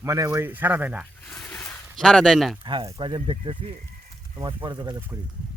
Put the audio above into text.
মানে ওই সারা দেয় না। সারা দেয় না। হ্যাঁ, কয়জন দেখতেছি, তোমার পরে যোগাযোগ করি।